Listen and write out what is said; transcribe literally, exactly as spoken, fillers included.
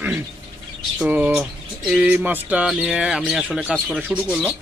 তো এই মাছটা নিয়ে আমি আসলে কাজ করা শুরু করলাম।